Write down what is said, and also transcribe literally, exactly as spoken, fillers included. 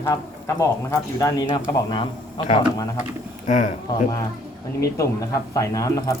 ครับกระบอกนะครับอยู่ด้านนี้นะครับกระบอกน้ำต้องถอดออกมานะครับ อ่า ถอดออกมามันจะมีตุ่มนะครับใส่น้ำนะครับ